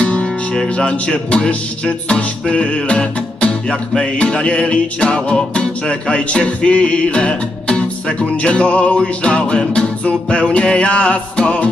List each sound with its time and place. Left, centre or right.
0.0 s music: left